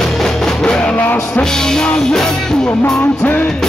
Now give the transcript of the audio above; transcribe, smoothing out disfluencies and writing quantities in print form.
Well, I stand up next to a mountain.